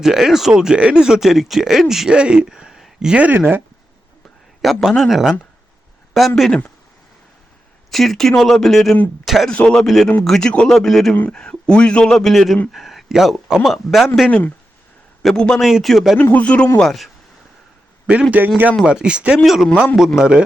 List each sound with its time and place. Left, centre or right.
0.0 s speech: centre; by 3.6 s right
4.6 s speech: centre
7.9 s speech: centre
9.5 s a man's voice: centre
14.3 s speech: centre
15.2 s speech: centre
16.1 s a man's voice: left
16.7 s speech: centre
18.0 s a man's voice: centre
18.9 s speech: centre